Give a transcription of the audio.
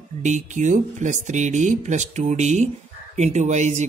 D cube plus 3d plus 2d into y is.